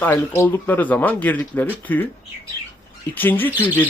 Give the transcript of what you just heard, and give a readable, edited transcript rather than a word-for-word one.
Aylık oldukları zaman girdikleri tüy. İkinci tüy.